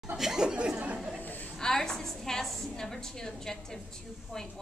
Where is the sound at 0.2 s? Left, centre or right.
Centre.